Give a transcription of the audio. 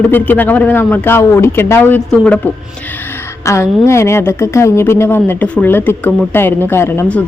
തിരിക്കുന്നൊക്കെ പറയുമ്പോൾ നമുക്ക് ആ ഓടിക്കേണ്ട ആ ഒരു ഇതും കൂടെ പോകും. അങ്ങനെ അതൊക്കെ കഴിഞ്ഞ് പിന്നെ വന്നിട്ട് ഫുള്ള് തിക്കുമുട്ടായിരുന്നു. കാരണം.